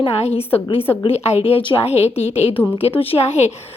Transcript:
ना ही सगळी सगळी आयडिया जी आहे ती ते धूमकेतूची आहे.